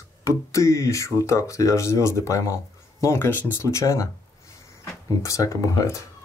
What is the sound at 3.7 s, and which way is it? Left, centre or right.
Speech, left.